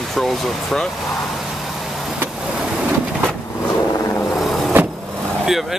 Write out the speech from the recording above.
Controls up front. If you have